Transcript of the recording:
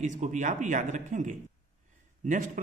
इसको भी आप याद रखेंगे। नेक्स्ट।